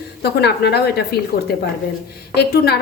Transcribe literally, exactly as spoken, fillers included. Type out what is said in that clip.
তখন আপনারাও এটা ফিল করতে পারবেন। একটু নাড়া।